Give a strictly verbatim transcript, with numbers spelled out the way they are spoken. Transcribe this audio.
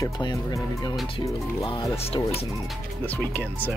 Trip planned. We're gonna be going to a lot of stores in this weekend, so.